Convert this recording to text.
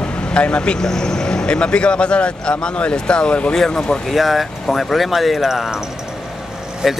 A Emapica. Emapica va a pasar a mano del Estado, del gobierno, porque ya con el problema de el